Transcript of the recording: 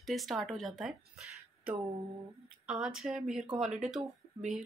Day start हो जाता है। तो आज है मेहर को हॉलीडे, तो मेहर।